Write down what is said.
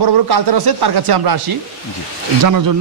বড় বড় কালচার আছে, তার কাছে আমরা আসি জানার জন্য।